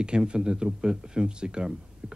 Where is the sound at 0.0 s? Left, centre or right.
Centre.